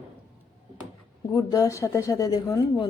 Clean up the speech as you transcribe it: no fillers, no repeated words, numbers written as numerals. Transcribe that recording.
গুড় দেওয়ার সাথে সাথে দেখুন।